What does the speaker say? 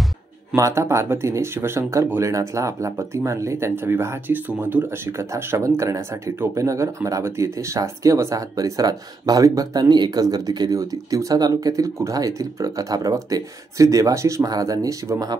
माता पार्वतीने शिवशंकर भोलेनाथला आपला पती मानले. त्यांच्या विवाहाची सुमधुर अशी कथा श्रवण करण्यासाठी टोपेनगर अमरावती येथे शासकीय वसाहत परिसरात भाविक भक्तांनी एकच गर्दी केली होती. तिवसा तालुक्यातील कुऱ्हा येथील कथा प्रवक्ते श्री देवाशिष महाराजांनी शिवमहा.